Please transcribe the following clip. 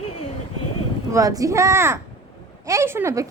ওয়াজিহা, এই শোনা।